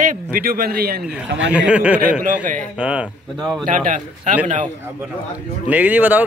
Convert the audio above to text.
Video बन रही है इनकी, यूट्यूबर है, ब्लॉग है। हाँ। बनाओ। डाल डाल आप बनाओ। नेगी जी बताओ।